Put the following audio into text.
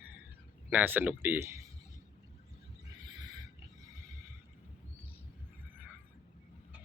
น่าสนุกดี